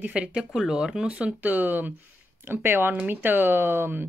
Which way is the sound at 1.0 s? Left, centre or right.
Right.